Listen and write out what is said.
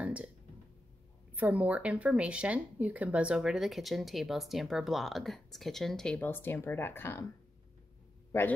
And for more information, you can buzz over to the Kitchen Table Stamper blog. It's kitchentablestamper.com.